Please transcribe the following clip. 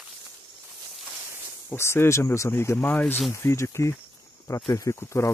Ou seja, meus amigos, é mais um vídeo aqui para a TV Cultural.